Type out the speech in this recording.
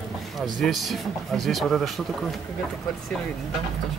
А здесь вот это что такое? Какая-то квартира или дом тоже.